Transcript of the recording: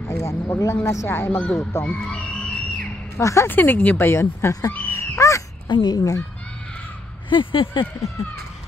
Ayan, wag lang na siya ay magutom. Tinig niyo ba yun? Ah, ang ingay.